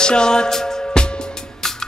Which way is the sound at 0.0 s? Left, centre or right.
Centre.